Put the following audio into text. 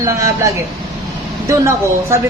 Lang vlogger. Doon ako, sabi.